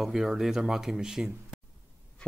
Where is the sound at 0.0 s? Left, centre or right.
Centre.